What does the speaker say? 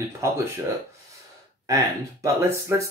Publish it. But let's